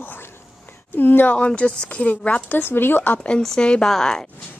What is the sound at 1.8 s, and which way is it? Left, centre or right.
Speech, left.